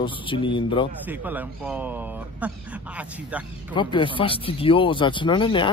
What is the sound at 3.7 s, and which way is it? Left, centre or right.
Speech, centre.